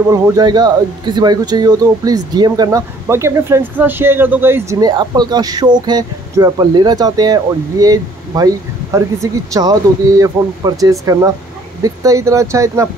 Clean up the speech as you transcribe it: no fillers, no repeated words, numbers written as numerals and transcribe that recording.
हो जाएगा। किसी भाई को चाहिए हो तो प्लीज़ डीएम करना। बाकी अपने फ्रेंड्स के साथ शेयर कर दो गाइस जिन्हें एप्पल का शौक है, जो एप्पल लेना चाहते हैं। और ये भाई हर किसी की चाहत होती है ये फ़ोन परचेज़ करना। दिखता ही इतना अच्छा है, इतना।